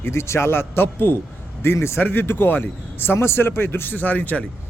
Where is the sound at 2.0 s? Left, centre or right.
Left.